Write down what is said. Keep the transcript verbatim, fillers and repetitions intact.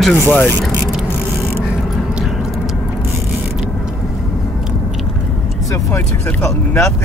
Engine's like. So funny too, because I felt nothing.